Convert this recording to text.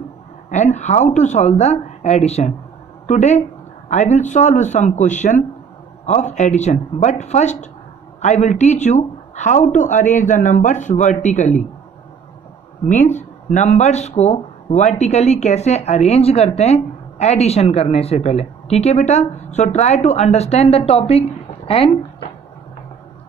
And how to solve the addition. Today I will solve some question of addition, but first I will teach you how to arrange the numbers vertically. Means numbers को vertically कैसे arrange करते हैं addition करने से पहले। ठीक है बेटा, so try to understand the topic and